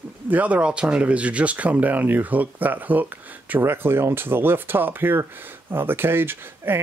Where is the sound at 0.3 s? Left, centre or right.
Right.